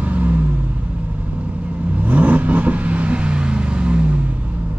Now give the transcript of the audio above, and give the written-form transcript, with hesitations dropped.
(no speech)